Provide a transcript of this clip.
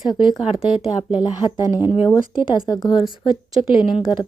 सगळी काढता येते आपल्याला हाताने आणि व्यवस्थित असं घर स्वच्छ क्लिनिंग करता.